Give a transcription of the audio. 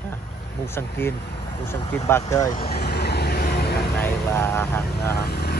Musang King, Musang King ba cơi. Hàng này là hàng.